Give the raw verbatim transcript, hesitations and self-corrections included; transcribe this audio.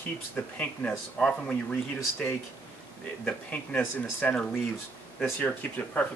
Keeps the pinkness. Often when you reheat a steak, the pinkness in the center leaves. This here keeps it perfectly.